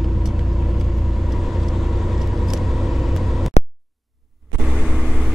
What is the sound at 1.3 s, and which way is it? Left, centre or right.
Vehicle, centre.